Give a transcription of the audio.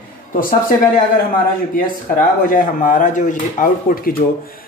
तो सबसे पहले अगर हमारा UPS ख़राब हो जाए, हमारा जो ये आउटपुट की जो